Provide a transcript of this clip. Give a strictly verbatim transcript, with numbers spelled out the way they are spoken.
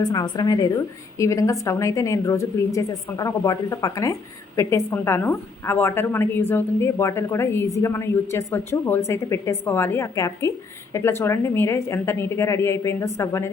అవసరమే లేదు. ఈ విధంగా స్టవ్ని అయితే నేను రోజు క్లీన్ చేసేసుకుంటాను. ఒక బాటిల్తో పక్కనే పెట్టేసుకుంటాను. ఆ వాటర్ మనకి యూజ్ అవుతుంది, బాటిల్ కూడా ఈజీగా మనం యూజ్ చేసుకోవచ్చు. హోల్స్ అయితే పెట్టేసుకోవాలి ఆ క్యాప్కి. ఇట్లా చూడండి మీరే ఎంత నీట్గా రెడీ అయిపోయిందో స్టవ్ అనేది.